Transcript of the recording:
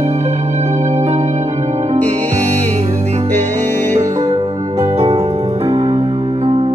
In the end.